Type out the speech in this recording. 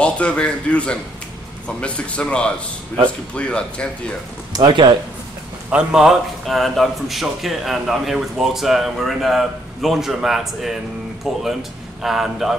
Walter Van Dusen from Mystic Seminars. We just completed our 10th year. Okay, I'm Mark, and I'm from Shopkit, and I'm here with Walter, and we're in a laundromat in Portland, and